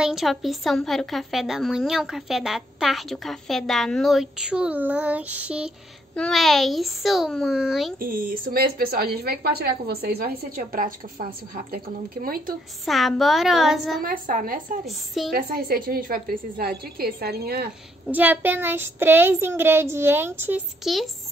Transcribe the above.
Excelente opção para o café da manhã, o café da tarde, o café da noite, o lanche. Não é isso, mãe? Isso mesmo, pessoal. A gente vai compartilhar com vocês uma receitinha prática, fácil, rápida, econômica e muito saborosa. Então, vamos começar, né, Sarinha? Sim. Para essa receita a gente vai precisar de quê, Sarinha? De apenas 3 ingredientes que